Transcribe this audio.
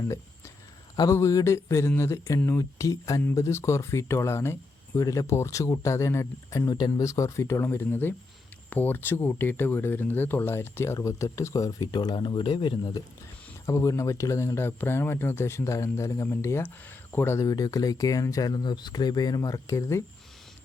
അപ്പോൾ വീട് വരുന്നത് 850 സ്ക്വയർ ഫീറ്റോളാണ്. വീടിലെ പോർച്ച് കൂട്ടാതെയാണ് 850 സ്ക്വയർ ഫീറ്റോളം വരുന്നത്. പോർച്ച് കൂട്ടിയിട്ട് വീട് വരുന്നത് 968 സ്ക്വയർ ഫീറ്റോളാണ് വീട് വരുന്നത്. അപ്പോൾ വീടിനെ പറ്റിയുള്ള നിങ്ങളുടെ അഭിപ്രായങ്ങളും മറ്റു നിർദ്ദേശം താഴെ എന്തായാലും കമൻറ്റ് ചെയ്യുക. കൂടാതെ വീഡിയോക്ക് ലൈക്ക് ചെയ്യാനും ചാനൽ സബ്സ്ക്രൈബ് ചെയ്യാനും മറക്കരുത്.